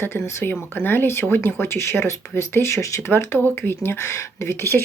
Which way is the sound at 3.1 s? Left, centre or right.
Left.